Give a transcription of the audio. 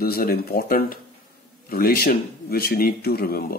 This is an important relation which you need to remember.